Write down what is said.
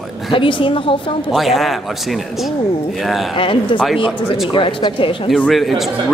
Have you seen the whole film? I have. I've seen it. Ooh. Yeah. And does it meet your expectations? It's